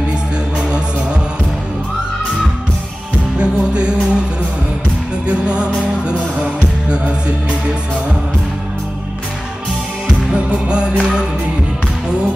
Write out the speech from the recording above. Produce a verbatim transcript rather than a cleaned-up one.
Листья волоса. Вот и утро перламутром красит небеса. Попадет ли?